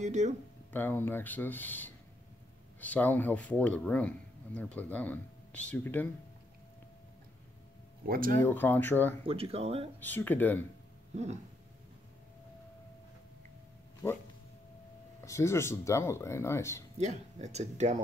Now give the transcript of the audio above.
You do? Battle Nexus. Silent Hill 4, The Room. I've never played that one. Suikoden. What's that? Neo Contra. What'd you call that? Suikoden. What? See, there's some demos. Hey, nice. Yeah, it's a demo.